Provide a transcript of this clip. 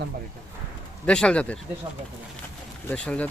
Number এটা। দেশাল জাতের। দেশাল জাতের। দেশাল জাতের।